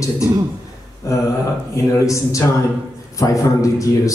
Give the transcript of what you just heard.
In a recent time, 500 years.